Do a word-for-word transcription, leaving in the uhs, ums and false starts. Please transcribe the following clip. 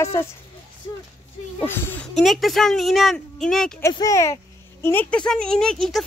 Ses. Of, inek desenli inen, inek Efe. İnek desenli inek ilk defa.